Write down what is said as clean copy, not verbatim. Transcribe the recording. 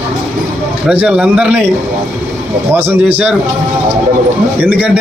ప్రజలందరినీ మోసం చేశారు. ఎందుకంటే